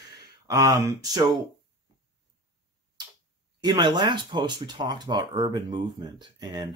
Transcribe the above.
So in my last post, we talked about urban movement and